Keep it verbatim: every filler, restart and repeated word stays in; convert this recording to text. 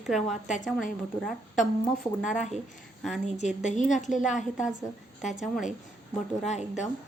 रवा, त्याच्यामुळे भटुरा टम्म फुगणार आहे आणि जे दही घातलेलं आहे ताजं त्याच्यामुळे भटुरा एकदम.